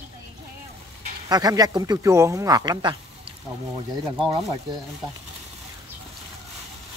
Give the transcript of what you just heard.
Thôi cảm giác cũng chua chua, không ngọt lắm ta. Đầu mùa vậy là ngon lắm rồi chứ anh ta.